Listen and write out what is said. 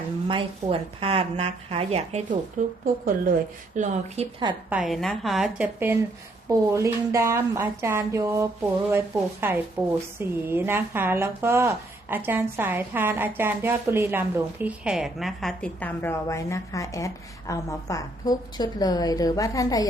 ไม่ควรพลาดนะคะ อยากให้ถูกทุกคนเลย รอคลิปถัดไปนะคะ จะเป็นปู่ลิงดำอาจารย์โย ปู่รวย ปู่ไข่ ปู่ศรีนะคะ แล้วก็อาจารย์สายทาน อาจารย์ยอดบุรีรัมย์หลวงพี่แขกนะคะ ติดตามรอไว้นะคะ แอดเอามาฝากทุกชุดเลย หรือว่าท่านใด